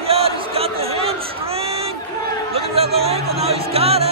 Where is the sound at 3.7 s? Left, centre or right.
Right.